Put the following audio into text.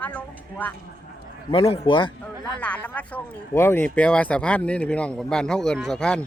มาลงขัว มาลงขัว เออแล้วหลานแล้วมาส่งนี่ ขัวนี่แปลว่าสะพานนี่พี่น้องบ้านเฮาเอิ้นสะพาน